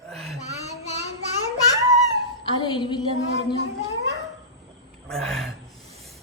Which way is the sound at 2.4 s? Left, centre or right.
Centre.